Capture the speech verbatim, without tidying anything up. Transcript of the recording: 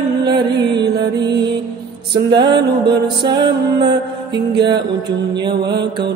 Lari-lari, selalu bersama hingga ujung nyawa kau.